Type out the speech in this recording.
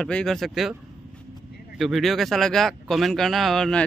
पे ही कर सकते हो। तो वीडियो कैसा लगा कमेंट करना और।